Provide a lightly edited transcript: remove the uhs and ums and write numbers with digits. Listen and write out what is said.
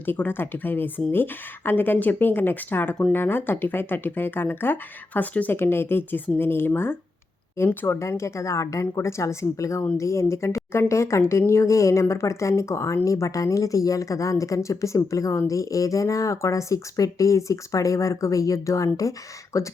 కూడా 35 వేసింది. అందుకని చెప్పి ఇంకా నెక్స్ట్ ఆడకుండా 35 35 కనుక ఫస్ట్ సెకండ్ అయితే ఇచ్చేసింది నీలిమ. ఏం చూడడానికే కదా, ఆడడానికి కూడా చాలా సింపుల్గా ఉంది. ఎందుకంటే కంటిన్యూగా ఏ నెంబర్ పడితే అన్ని బఠానీలు తీయాలి కదా, అందుకని చెప్పి సింపుల్గా ఉంది. ఏదైనా కూడా 6 పెట్టి 6 పడే వరకు వెయ్యొద్దు అంటే కొంచెం.